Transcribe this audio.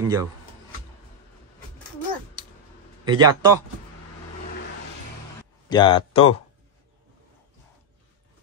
Jauh. Eh, jatuh. Jatuh.